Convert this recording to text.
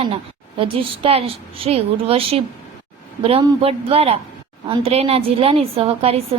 Registrar Shri Urvashi Brahmbhatt દ્વારા અત્રેના જિલ્લાની સહકારી.